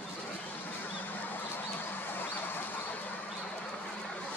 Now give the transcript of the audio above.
(no speech)